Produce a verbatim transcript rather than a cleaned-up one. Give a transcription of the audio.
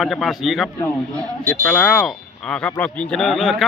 านจำปาสีครับ เสร็จไปแล้วอ่าครับรอบชิงชนะเลิศครับ